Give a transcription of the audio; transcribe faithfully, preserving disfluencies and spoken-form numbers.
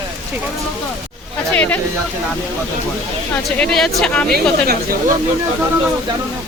ঠিক আছে। আচ্ছা, এটা পেয়ে যাচ্ছেন আমি কতের পরে। আচ্ছা, এটা যাচ্ছে আমি কতের মধ্যে।